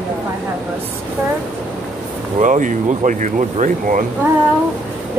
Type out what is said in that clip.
If I have a skirt. Well, you look like you'd look great in one. Well,